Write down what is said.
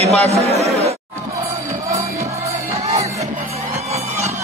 Deepak.